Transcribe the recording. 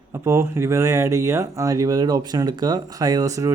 അപ്പോൾ livery add ചെയ്യുക, ആ ലിവറിയുടെ ഓപ്ഷൻ എടുക്കുക, ഹൈ റെസൊല്യൂഷൻ.